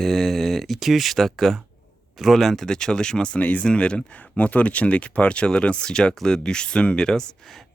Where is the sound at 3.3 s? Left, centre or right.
Left.